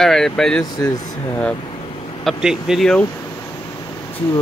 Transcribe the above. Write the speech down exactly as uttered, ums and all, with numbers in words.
Alright, everybody, this is uh, update video to